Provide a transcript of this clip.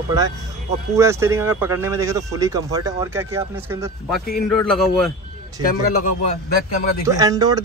पड़ा है। और पूरा स्टीयरिंग अगर पकड़ने में देखें तो फुली कंफर्ट है। और क्या किया आपने इसके अंदर? बाकी एंड्रॉइड लगा हुआ है, कैमरा लगा हुआ है, बैक कैमरा देखिए। तो एंड्रॉइड।